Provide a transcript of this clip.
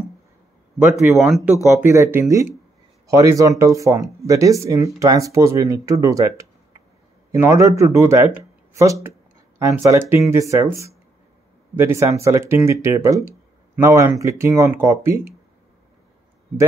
but we want to copy that in the horizontal form, that is in transpose we need to do that. In order to do that, first I am selecting the cells, that is I am selecting the table. Now I am clicking on copy.